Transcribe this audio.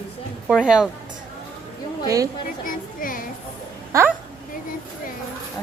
For health. Okay? Health and stress. Ha? Health and stress.